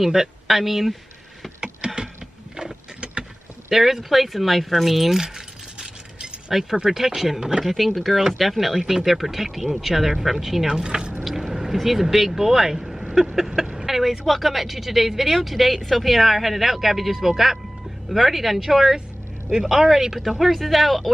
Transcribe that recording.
But I mean, there is a place in life for mean, like for protection. Like I think the girls definitely think they're protecting each other from Chino because he's a big boy. Anyways, welcome to today's video. Today, Sophie and I are headed out. Gabby just woke up. We've already done chores. We've already put the horses out.